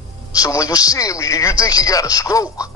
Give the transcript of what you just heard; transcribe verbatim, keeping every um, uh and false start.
So when you see him, you think he got a stroke.